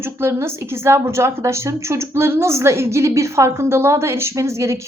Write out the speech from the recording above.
Çocuklarınız, İkizler Burcu arkadaşlarım, çocuklarınızla ilgili bir farkındalığa da erişmeniz gerekiyor.